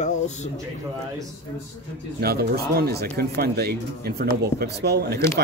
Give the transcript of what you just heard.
Now the worst one is I couldn't find the Infernoble equip spell, and I couldn't find.